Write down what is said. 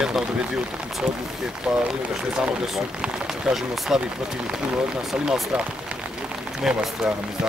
Jedna od ove dvije utakmice odluke, pa što znamo da su, da kažemo, slabiji protivnik puno od nas, ali ima li straha? Nema straha, mi znamo.